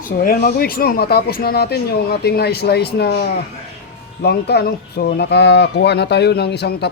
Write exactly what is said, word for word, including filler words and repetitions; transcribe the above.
So ayan mga gawiks, no, matapos na natin yung ating na-slice na langka, no. So nakakuha na tayo ng isang.